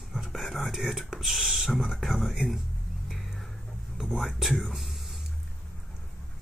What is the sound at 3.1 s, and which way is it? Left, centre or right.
Whispering, centre.